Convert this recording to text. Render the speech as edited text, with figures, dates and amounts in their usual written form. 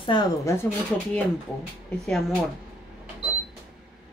De hace mucho tiempo, ese amor.